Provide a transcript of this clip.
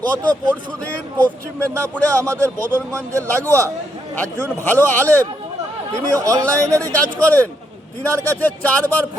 গত পরশুদিন পশ্চিম মেদিনীপুরে আমাদের বদনগঞ্জের লাগোয়া একজন ভালো আলেম, তিনি অনলাইনেরই কাজ করেন, তিনার কাছে 4 বার।